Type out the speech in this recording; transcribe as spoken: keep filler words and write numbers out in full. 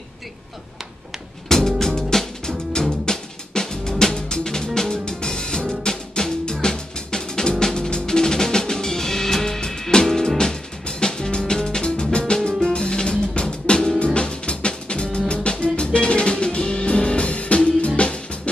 Three, four.